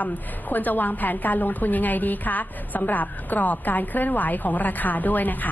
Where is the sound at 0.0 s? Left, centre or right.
Left.